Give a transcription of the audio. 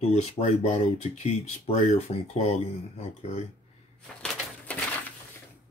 Through a spray bottle to keep sprayer from clogging. Okay.